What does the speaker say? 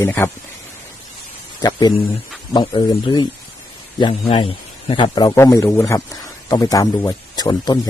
นะครับ จะเป็นบังเอิญหรือ ยังไงนะครับ เราก็ไม่รู้นะครับ ต้องไปตามดูว่าชนต้น